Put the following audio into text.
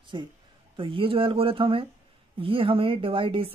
से। तो ये जो एल्गोरिथम है ये हमें